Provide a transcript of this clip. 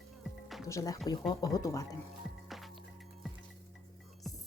Дуже легко його готувати.